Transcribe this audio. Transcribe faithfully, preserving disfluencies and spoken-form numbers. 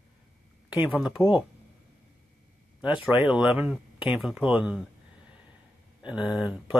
came from the pool. That's right, eleven came from the pool, and, and then plus.